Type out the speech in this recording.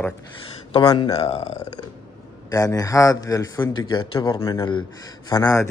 طبعا يعني هذا الفندق يعتبر من الفنادق.